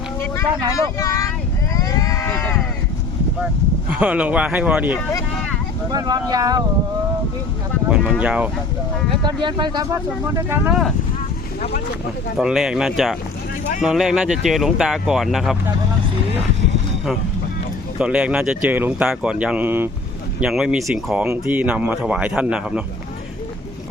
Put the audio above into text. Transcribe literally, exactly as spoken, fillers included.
บ้านไหนลูก หลวงตาให้พรอีก บ้านวังยาว วันวังยาว เดี๋ยวตอนเย็นไปทำวัดสวดมนต์ด้วยกันนะ ตอนแรกน่าจะ ตอนแรกน่าจะเจอหลวงตาก่อนนะครับ ตอนแรกน่าจะเจอหลวงตาก่อนยัง ยังไม่มีสิ่งของที่นำมาถวายท่านนะครับเนาะ